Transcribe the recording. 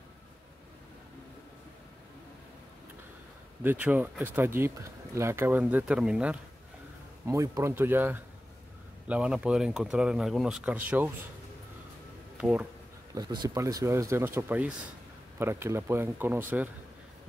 De hecho, esta Jeep la acaban de terminar. Muy pronto ya la van a poder encontrar en algunos car shows por las principales ciudades de nuestro país para que la puedan conocer.